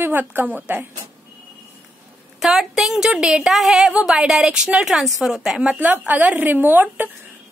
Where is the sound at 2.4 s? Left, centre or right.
Centre.